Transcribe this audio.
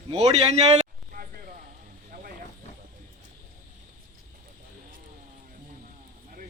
మోడీ అన్యాయాలు.